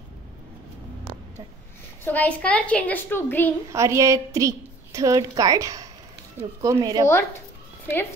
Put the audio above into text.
So guys, colour changes to green. और ये third card, रुको मेरा। Fourth, fifth.